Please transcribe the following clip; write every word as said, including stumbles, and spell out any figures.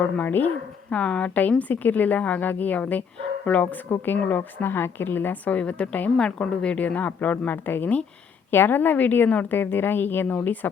ಮಾಡಿ. ಟೈಮ್ ಸಿಕ್ಕಿರಲಿಲ್ಲ, ಹಾಗಾಗಿ ಯಾವುದೇ ವ್ಲಾಗ್ಸ್, ಕುಕ್ಕಿಂಗ್ ವ್ಲಾಗ್ಸ್ನ ಹಾಕಿರಲಿಲ್ಲ. ಸೊ ಇವತ್ತು ಟೈಮ್ ಮಾಡಿಕೊಂಡು ವೀಡಿಯೋನ ಅಪ್ಲೋಡ್ ಮಾಡ್ತಾಯಿದ್ದೀನಿ. ಯಾರೆಲ್ಲ ವೀಡಿಯೋ ನೋಡ್ತಾ ಇದ್ದೀರಾ, ಹೀಗೆ ನೋಡಿ.